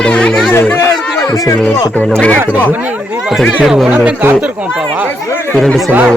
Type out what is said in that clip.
இடங்களில் வந்து விரிசல்கள் ஏற்பட்டு வண்ணமே இருக்கிறது. அதற்கு தீர்வு காண்பதற்கு இரண்டு சமூக.